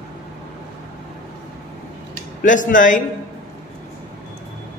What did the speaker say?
Plus 9.